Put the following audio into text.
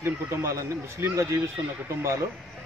ముస్లిం కుటుంబాలన్నీ ముస్లింగా జీవిస్తున్న కుటుంబాలు.